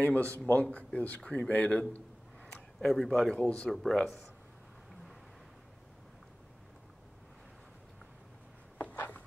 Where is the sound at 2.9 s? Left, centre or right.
Centre.